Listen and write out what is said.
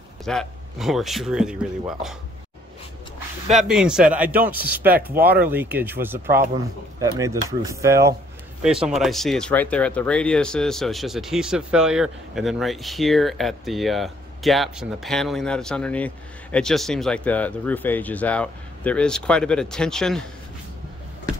That works really, really well. That being said, I don't suspect water leakage was the problem that made this roof fail. Based on what I see, it's right there at the radiuses, so it's just adhesive failure. And then right here at the gaps and the paneling that it's underneath, it just seems like the roof age is out. There is quite a bit of tension.